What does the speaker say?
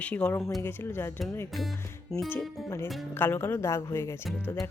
বেশি গরম হয়ে গেছিলো, যার জন্য একটু নিচে মানে কালো কালো দাগ হয়ে গেছিলো। তো দেখো।